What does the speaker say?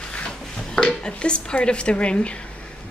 At this part of the ring,